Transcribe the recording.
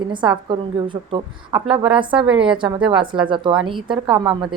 साफ करून घेऊ शकतो. आपला बराचसा वेळ याच्यामध्ये वाचला जातो आणि इतर कामामध्ये.